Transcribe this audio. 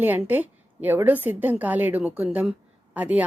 అంటే ఎవడూ సిద్ధం కాలేడు ముకుందం. అది.